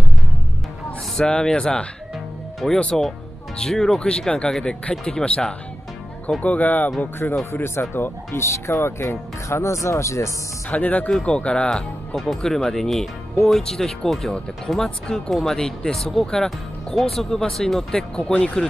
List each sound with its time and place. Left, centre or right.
1.1 s speech: centre
2.6 s speech: centre
4.0 s speech: left
6.4 s speech: left
10.7 s speech: left
12.4 s speech: centre
18.1 s speech: left
18.4 s speech: centre